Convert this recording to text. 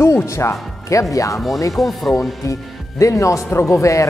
Fiducia che abbiamo nei confronti del nostro governo.